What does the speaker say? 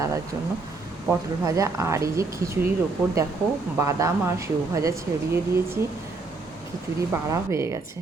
দাদার জন্য পটল ভাজা। আর এই যে খিচুড়ির ওপর দেখো বাদাম আর সেও ভাজা ছড়িয়ে দিয়েছি, খিচুড়ি বাড়া হয়ে গেছে।